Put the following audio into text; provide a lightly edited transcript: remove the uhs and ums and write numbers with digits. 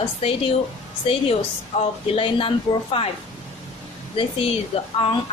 Status of delay number 5. This is on.